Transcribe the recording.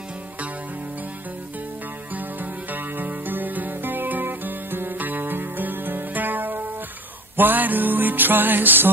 Why do we try so